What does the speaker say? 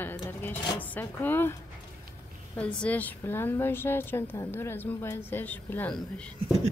درگش بسته کو، باز زیرش بلند باشه، چون تندور از مو باید زیرش بلند باشه.